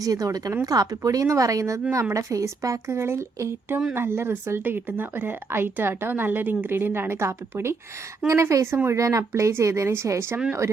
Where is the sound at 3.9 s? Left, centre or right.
Right.